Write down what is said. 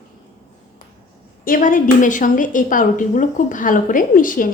এবারে ডিমের সঙ্গে এই পাউরুটিগুলো খুব ভালো করে মিশিয়ে।